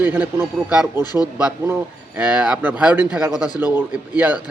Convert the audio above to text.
এখানে কোনো প্রকার ওষুধ বা কোনো আপনার ভায়োডিন থাকার কথা ছিল, ইয়া।